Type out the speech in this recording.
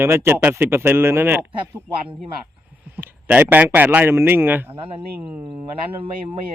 ยังได้70-80%เลยนะเนี่ย ตกแทบทุกวันที่หมัก แต่ไอ้แปลง8 ไร่เนี่ยมันนิ่งไง อันนั้นน่ะนิ่งอันนั้นมันไม่